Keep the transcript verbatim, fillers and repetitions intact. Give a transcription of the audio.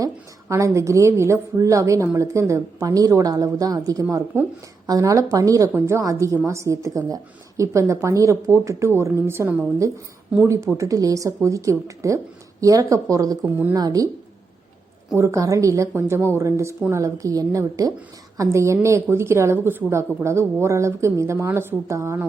ஆனால் இந்த கிரேவியில் ஃபுல்லாகவே நம்மளுக்கு இந்த பன்னீரோட அளவு தான் அதிகமாக இருக்கும். அதனால் பன்னீரை கொஞ்சம் அதிகமாக சேர்த்துக்கோங்க. இப்போ இந்த பன்னீரை போட்டுட்டு ஒரு நிமிஷம் நம்ம வந்து மூடி போட்டுட்டு லேசாக கொதிக்க விட்டுட்டு இறக்க போகிறதுக்கு முன்னாடி ஒரு கரண்டியில் கொஞ்சமாக ஒரு ரெண்டு ஸ்பூன் அளவுக்கு எண்ணெய் விட்டு அந்த எண்ணெயை கொதிக்கிற அளவுக்கு சூடாக்கக்கூடாது, ஓரளவுக்கு மிதமான சூட்டான.